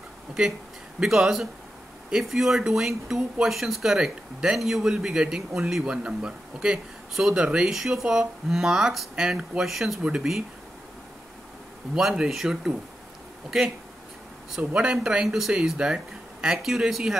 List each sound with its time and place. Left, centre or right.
0.4 s speech: centre
7.7 s speech: centre
11.9 s speech: centre
14.6 s speech: right
15.2 s speech: centre